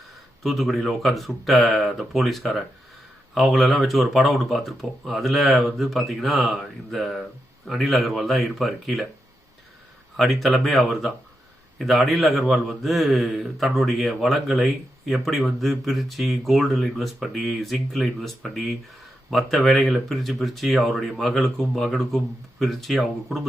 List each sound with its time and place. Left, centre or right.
0.4 s a man's voice: centre
10.2 s a man's voice: centre